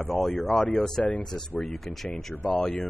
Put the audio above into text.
All your audio settings. This is where you can change your volume.